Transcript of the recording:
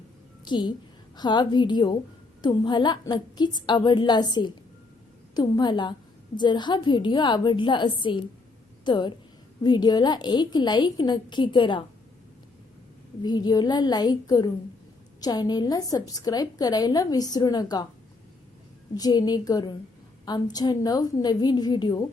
की हा व्हिडिओ तुम्हाला नक्कीच आवडला असेल. तुम्हाला जर हा व्हिडिओ आवडला असेल तर व्हिडिओला एक लाईक नक्की करा. व्हिडिओला लाईक करून चॅनेलला सबस्क्राईब करायला विसरू नका, जेणेकरून आमच्या नवनवीन व्हिडिओ.